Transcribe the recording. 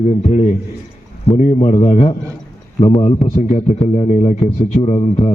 ಅಂಥೇಳಿ ಮನವಿ ಮಾಡಿದಾಗ ನಮ್ಮ ಅಲ್ಪಸಂಖ್ಯಾತ ಕಲ್ಯಾಣ ಇಲಾಖೆ ಸಚಿವರಾದಂಥ.